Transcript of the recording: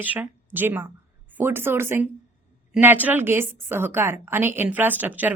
છે, જેમાં food sourcing, natural gas સહકાર અને ઇન્ફ્રાસ્ટ્રક્ચર.